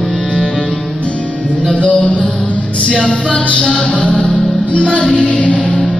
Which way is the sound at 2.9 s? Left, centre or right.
Left.